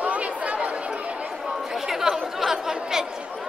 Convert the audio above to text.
Perché ma tu ma.